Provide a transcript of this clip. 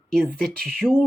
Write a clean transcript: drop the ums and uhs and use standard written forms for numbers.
is that you